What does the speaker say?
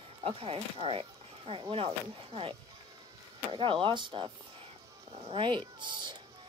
Okay, alright. Alright, Wijnaldum. Alright. I got a lot of stuff. Alright.